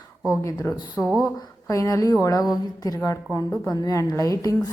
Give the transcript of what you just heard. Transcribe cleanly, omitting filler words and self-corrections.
ಹೋಗಿದ್ರು. So finally ಒಳಗೋಗಿ ತಿರುಗಾಡ್ಕೊಂಡು ಬಂದ್ವಿ. And lightings.